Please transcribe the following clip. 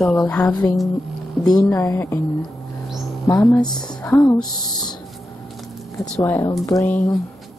So we're having dinner in Mama's house. That's why I'll bring.